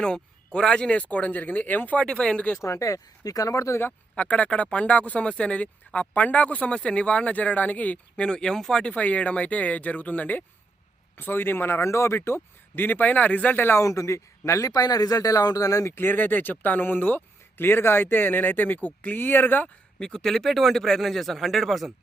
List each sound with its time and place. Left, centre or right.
0.0 s speech: centre; by 2.0 s left
2.0 s speech: left
2.6 s speech: left
4.1 s speech: left
8.8 s speech: left
11.2 s speech: left
11.9 s speech: left
13.7 s speech: left
15.9 s speech: left
19.6 s speech: centre